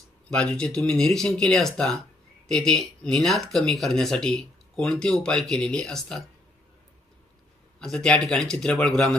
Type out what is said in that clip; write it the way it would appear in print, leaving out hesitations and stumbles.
बाजूचे तुम्ही निरीक्षण केले असता तेथे निनाद कमी करण्यासाठी कोणते उपाय केलेले असतात? आता त्या ठिकाणी चित्रपटगृहामध्ये.